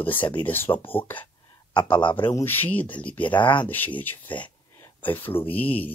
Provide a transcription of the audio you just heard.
Você abrir a sua boca, a palavra ungida, liberada, cheia de fé, vai fluir.